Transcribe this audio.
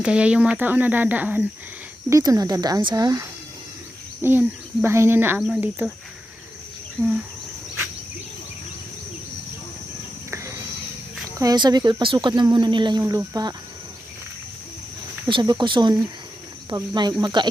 Kaya yung mga tao na dadaan, dito na dadaan sa, ayan, bahay ni na ama dito. Kaya sabi ko, ipasukat na muna nila yung lupa. So sabi ko, son, pag may magka